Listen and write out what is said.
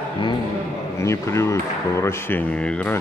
Ну, не привык по вращению играть.